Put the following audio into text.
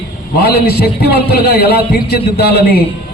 వాళ్ళని శక్తివంతులుగా ఎలా తీర్చిదిద్దాలని.